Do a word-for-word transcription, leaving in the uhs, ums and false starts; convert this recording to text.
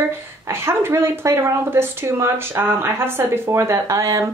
I haven't really played around with this too much. Um, I have said before that I am